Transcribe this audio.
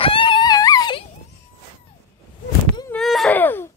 No.